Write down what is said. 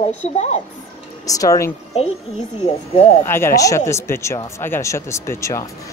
Place your bets. Starting. 8 easy is good. I gotta shut this bitch off. I gotta shut this bitch off.